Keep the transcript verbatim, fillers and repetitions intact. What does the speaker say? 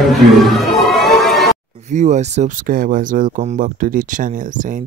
Thank you. Viewers, subscribers, welcome back to the channel. So in